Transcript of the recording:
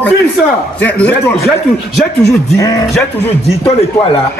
Fils, j'ai toujours dit, ton étoile là.